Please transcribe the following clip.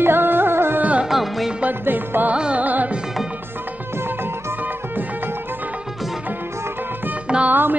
அமைப்பதை பார். நாம்.